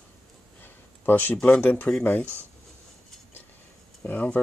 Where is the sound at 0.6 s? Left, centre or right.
Left.